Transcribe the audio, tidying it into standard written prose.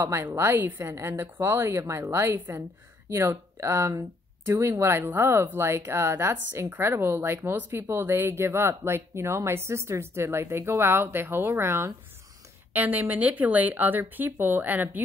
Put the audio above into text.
My life and the quality of my life and, you know, doing what I love. Like, that's incredible. Like, most people, they give up. Like, you know, my sisters did. Like, they go out, they hoe around, and they manipulate other people and abuse.